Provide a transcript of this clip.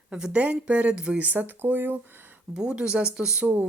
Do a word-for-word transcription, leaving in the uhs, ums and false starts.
В день перед висадкою буду застосовувати.